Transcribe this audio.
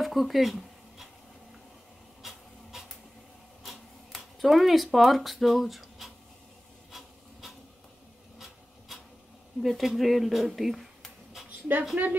Cooking. So many sparks though. Getting real dirty. It's definitely.